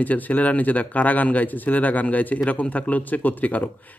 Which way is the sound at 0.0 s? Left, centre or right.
Left.